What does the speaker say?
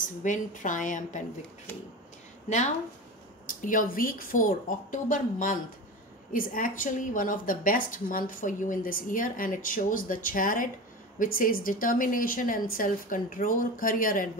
Win, triumph and victory. Now, your week 4, October month, is actually one of the best month for you in this year, and it shows the Chariot, which says determination and self-control, career.